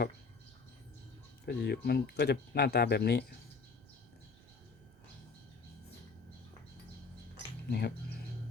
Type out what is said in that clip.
ก็จะอยู่มันก็จะหน้าตาแบบนี้ นี่ครับ